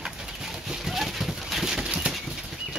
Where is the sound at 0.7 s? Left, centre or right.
Centre.